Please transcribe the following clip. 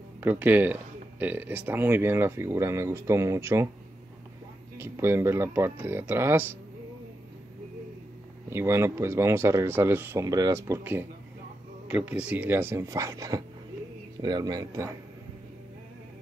Creo que está muy bien la figura, me gustó mucho. Aquí pueden ver la parte de atrás. Y bueno, pues vamos a regresarle sus sombreras porque creo que sí le hacen falta realmente.